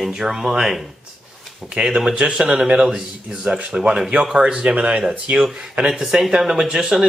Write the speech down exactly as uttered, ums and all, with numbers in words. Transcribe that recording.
Your mind. Okay, the Magician in the middle is, is actually one of your cards, Gemini, that's you. And at the same time, the Magician